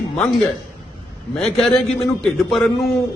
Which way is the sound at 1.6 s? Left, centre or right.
Centre.